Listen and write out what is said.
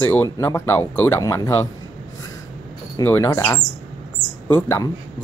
Tiun nó bắt đầu cử động mạnh hơn. Người nó đã ướt đẫm.